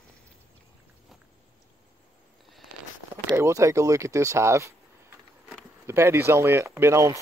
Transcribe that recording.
Okay, we'll take a look at this hive. The patty's only been on